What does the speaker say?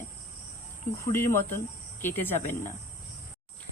ঘুড়ির মতন কেটে যাবেন না।